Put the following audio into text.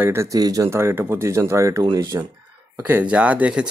টার্গেটে 30 জন, টার্গেটে 25 জন, টার্গেটে 19 জন। ওকে, যা দেখেছি।